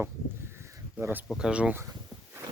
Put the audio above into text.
Зараз покажу.